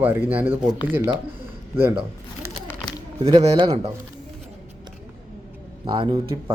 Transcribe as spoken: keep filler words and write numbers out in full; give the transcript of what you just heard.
ആയിരിക്കും. ഞാനിത് പൊട്ടിച്ചില്ല. ഇത് കണ്ടോ, ഇതിന്റെ വില കണ്ടോ, നാനൂറ്റി.